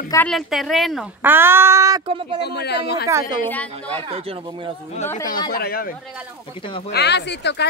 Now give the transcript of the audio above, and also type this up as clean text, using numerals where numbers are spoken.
Tocarle el terreno. Ah, ¿cómo podemos hacer en ese caso? Al techo no podemos ir a subir. Aquí están afuera, llave. Aquí están afuera. Ah, sí, tocar.